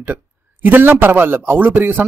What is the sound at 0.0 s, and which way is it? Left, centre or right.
Speech, right.